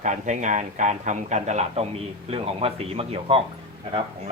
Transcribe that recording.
การใช้งานการทำการตลาดต้องมีเรื่องของภาษีมาเกี่ยวข้องนะครับของ